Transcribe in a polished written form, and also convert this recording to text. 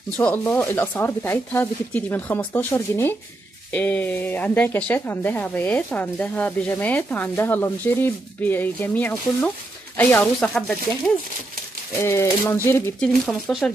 ان شاء الله الأسعار بتاعتها بتبتدي من 15 جنيه. عندها كاشات، عندها عبايات، عندها بيجامات، عندها لانجيري بجميعه كله. اي عروسه حابة تجهز، اللانجيري بيبتدي من 15.